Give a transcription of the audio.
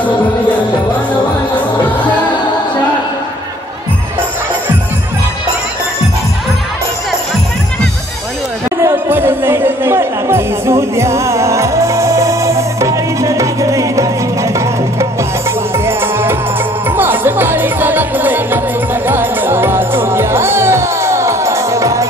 पडलंय मला भिजू द्या. माझं काळीज लागलंय नाचून गाणं वाजू द्या.